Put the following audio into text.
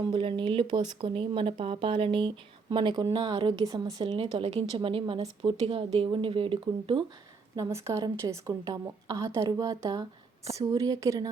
చెంబుల నీళ్లు పోసుకొని మన పాపాలని, మనకున్న ఆరోగ్య సమస్యలని తొలగించమని మనస్ఫూర్తిగా దేవుణ్ణి వేడుకుంటూ నమస్కారం చేసుకుంటాము. ఆ తరువాత సూర్యకిరణ.